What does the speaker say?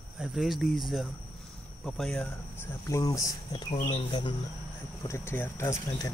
I've raised these papaya saplings at home and then I put it here, transplanted.